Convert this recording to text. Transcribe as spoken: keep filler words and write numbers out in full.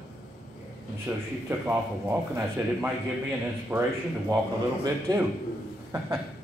And so she took off a walk, and I said, it might give me an inspiration to walk a little bit too.